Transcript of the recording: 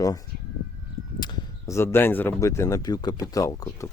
За день зробити напівкапіталку.